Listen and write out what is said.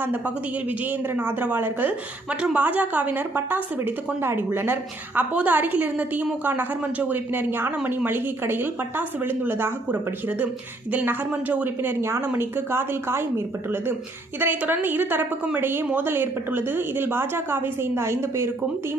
அந்த பகுதியில் விஜயேந்திரன் ஆதரவாளர்கள் மற்றும் பாஜகவினர் பட்டாசு வெடித்து கொண்டாடியுள்ளனர். அப்போது அருகில் இருந்த திமுக நகர்மன்ற உறுப்பினர் ஞானமணி மளிகை கடையில் பட்டாசு விழுந்துள்ளதாக கூறப்படுகிறது. இதில் நகர்மன்ற உறுப்பினர் ஞானமணிக்கு காதில் காயம் ஏற்பட்டுள்ளது. இதனைத் தொடர்ந்து இரு தரப்புக்கும் இடையே மோதல் ஏற்பட்டுள்ளது. இதில் பாஜகவை சேர்ந்த 5 பேருக்கும்